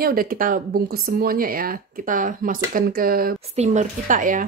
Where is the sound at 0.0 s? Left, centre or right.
Right.